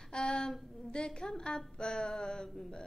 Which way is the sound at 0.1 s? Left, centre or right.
Left.